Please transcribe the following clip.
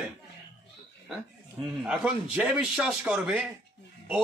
এখন যে বিশ্বাস করবে।